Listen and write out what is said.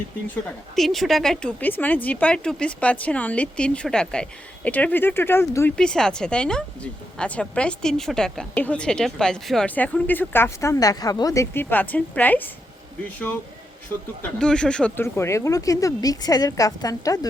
300 টাকা। 300 টাকায় two piece, মানে zipper two piece পাচ্ছেন অনলি 300 টাকায়। এটার ভিতর টোটাল দুই পিস আছে, তাই না? জি। আচ্ছা, প্রাইস 300 টাকা। এই হচ্ছে এটার প্রাইস। ভিউয়ার্স, এখন কিছু কাফতান দেখাবো, দেখতেই পাচ্ছেন প্রাইস 270 টাকা। 270 করে। এগুলো কিন্তু বিগ সাইজের কাফতানটা।